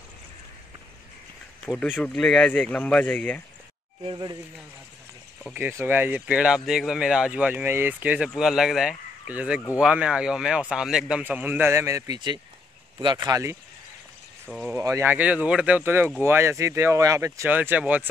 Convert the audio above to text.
Photo shoot के लिए guys एक नंबर जगह है। पेड़ वेड़ दिखना। Okay so guys ये पेड़ आप देख रहे हो मेरे आजू बाजू में, ये इसके वजह से पूरा लग रहा है कि जैसे गोवा में आ गया हूँ मैं। और सामने एकदम समुंदर है मेरे पीछे पूरा खाली। और यहाँ के जो रोड थे वो थोड़े गोवा जैसे ही थे। और यहाँ पे चर्च है बहुत।